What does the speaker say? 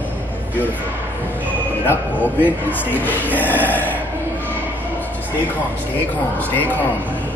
Beautiful. Open it up, open, and stay there. Yeah. Just stay calm, stay calm, stay calm.